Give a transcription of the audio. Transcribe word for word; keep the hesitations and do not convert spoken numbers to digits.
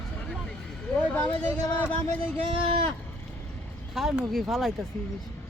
ওই বামে দেখে ভাই, বামে দেখে খাই মুখি ফালাইতাছি।